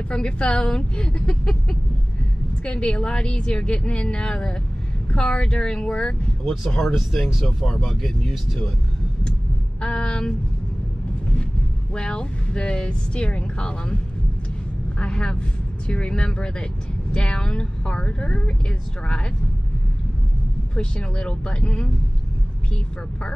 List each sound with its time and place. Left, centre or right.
0.1 s a woman's voice: centre
6.4 s speech: centre
9.8 s a woman's voice: centre
11.9 s speech: centre
15.0 s speech: centre
20.7 s speech: centre